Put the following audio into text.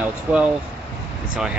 L12. That's how I